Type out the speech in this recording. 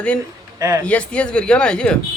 দিন ইয়েস টিয়েস গরিও না, এই যে।